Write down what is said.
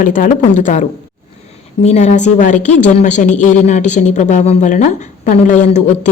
ఫలితాలు పొందుతారు. మీనరాశి వారికి జన్మశని, ఏలినాటి శని ప్రభావం వలన పనులయందు ఒత్తిడి.